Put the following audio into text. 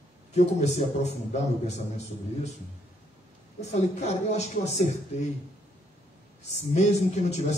Que eu comecei a aprofundar meu pensamento sobre isso, eu falei, cara, eu acho que eu acertei, mesmo que não tivesse.